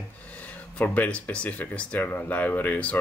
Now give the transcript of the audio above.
for very specific external libraries.